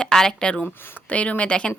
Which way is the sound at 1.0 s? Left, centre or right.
Left.